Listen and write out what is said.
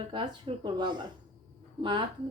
কাজ শুরু করবো আবার। মা, তুমি।